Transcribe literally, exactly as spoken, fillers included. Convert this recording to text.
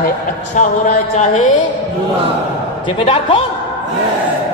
अच्छा हो रहा है चाहे बुरा, जिम्मेदार कौन?